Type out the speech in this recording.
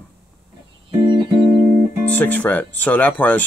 6th fret. So that part is